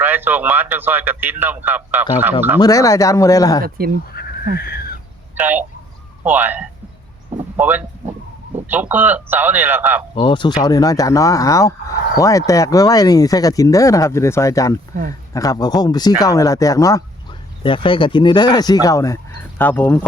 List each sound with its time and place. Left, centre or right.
0.0 s speech: centre
2.6 s speech: centre
3.6 s speech: right
4.1 s crow: left
5.4 s speech: centre
7.3 s a sound: centre
8.7 s speech: centre
10.2 s speech: left